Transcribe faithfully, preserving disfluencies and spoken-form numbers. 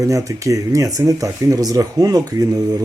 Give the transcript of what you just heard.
Київ. Ні, це не так. Він розрахунок, він.